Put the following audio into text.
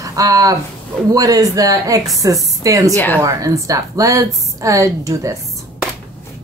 What is the X stands for and stuff. Let's do this.